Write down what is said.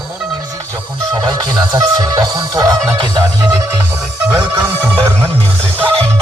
Music যখন সবাইকে নাচাচ্ছে, তখন তো আপনাকে দাঁড়িয়ে দেখতেই হবে। Welcome to Barman Music.